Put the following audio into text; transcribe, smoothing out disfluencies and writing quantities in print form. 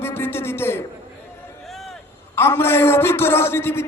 বিবৃতি দিতে। আমরা এই অভিজ্ঞ রাজনীতিবিদ।